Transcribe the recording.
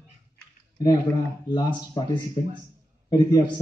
અને આપણા last participant ફરીથી આપ.